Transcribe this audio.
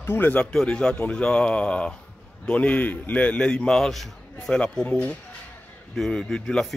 Tous les acteurs déjà ont déjà donné les images pour faire la promo de l'affiche.